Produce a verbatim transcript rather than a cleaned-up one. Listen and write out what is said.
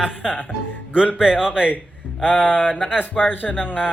Gulpe, okay. Ah, nakaspar siya ng ah,